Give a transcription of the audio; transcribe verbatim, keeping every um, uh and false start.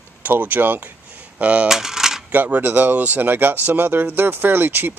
Total junk. Uh, got rid of those, and I got some other, they're fairly cheap.